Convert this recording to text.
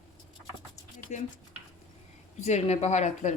Üzerine baharatlarımı.